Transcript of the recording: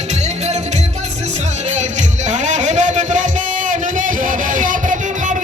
टाळ्या होत्या मित्रांनो. निलेश अप्रतिम.